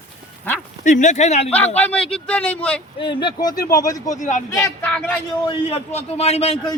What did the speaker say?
હા. એમને ખાઈને આલ્યું. આ કોઈ મેં કીધું નહીં મોય. એમને કોતરી બાબતી કોતરી આલ્યું. બે કાગડા જેવો ઈ હતો તો મારી મારી.